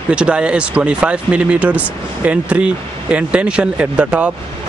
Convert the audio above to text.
which dia is 25 millimeters, and 3, and tension at the top.